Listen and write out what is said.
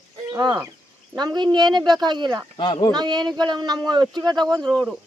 ಹಾಂ, ನಮ್ಗೆ ಇನ್ನೇನು ಬೇಕಾಗಿಲ್ಲ. ನಾವೇನು ಕೇಳ, ನಮ್ಗೆ ಅಚ್ಚುಕಟ್ಟಾಗ ಒಂದು ರೋಡು.